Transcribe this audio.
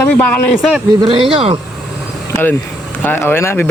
Sabi, baka na yung set, bibirahin ko. Alin? Ah, okay na,